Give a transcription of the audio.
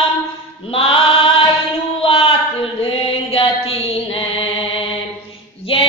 M-ai luat lângă tine.